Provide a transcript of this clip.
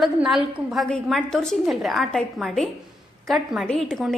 ನಾಲ್ಕು ಭಾಗ ಈಗ ಮಾಡಿ ತೋರಿಸಿದ್ನಲ್ರಿ, ಆ ಟೈಪ್ ಮಾಡಿ ಕಟ್ ಮಾಡಿ ಇಟ್ಕೊಂಡು.